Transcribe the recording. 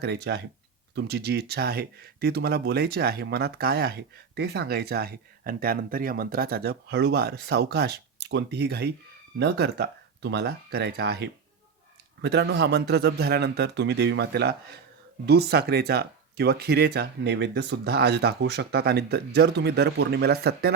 करायची आहे. तुमची जी इच्छा आहे ती तुम्हाला बोलायची आहे, मनात काय आहे ते सांगायचं आहे आणि त्यानंतर या मंत्राचा जप हळूवार, सावकाश, कोणतीही घाई न करता तुम्हाला करायचा आहे. मित्रांनो, हा मंत्र जप झाल्यानंतर तुम्ही देवी मातेला दूध साखरेचा किंवा खिरेचा नैवेद्यसुद्धा आज दाखवू शकतात. आणि जर तुम्ही दर पौर्णिमेला सत्यनारायण